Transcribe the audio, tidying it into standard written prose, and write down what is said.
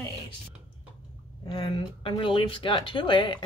Nice. And I'm going to leave Scott to it.